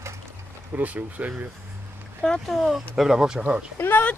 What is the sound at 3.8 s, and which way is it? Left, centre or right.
Speech, left.